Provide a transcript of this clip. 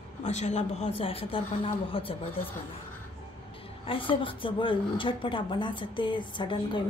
माशाल्लाह बहुत जायक़ेदार बना, बहुत ज़बरदस्त बना। ऐसे वक्त झटपट आप बना सकते हैं, सडन कोई।